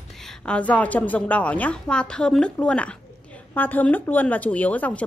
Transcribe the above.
Giò trầm rồng đỏ nhá, hoa thơm nức luôn ạ. Hoa thơm nức luôn và chủ yếu dòng trầm.